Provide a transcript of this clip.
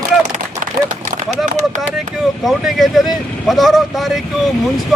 రేపు 13వ తారీఖు కౌంటింగ్ అవుతుంది, 16వ తారీఖు మున్సిపల్.